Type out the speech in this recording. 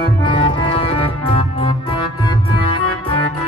(no speech)